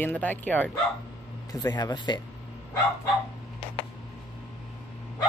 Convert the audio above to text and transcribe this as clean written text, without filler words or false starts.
In the backyard because they have a fit.